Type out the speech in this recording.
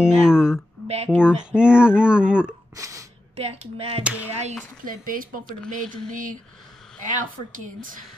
Back in my day, I used to play baseball for the Major League Africans.